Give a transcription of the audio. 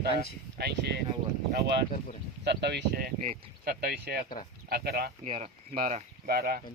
80. 80. 90. 90. 2700. 1. 2700. 11. 11. 11, 12. 12.